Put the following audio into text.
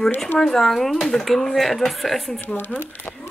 Würde ich mal sagen, beginnen wir etwas zu essen zu machen.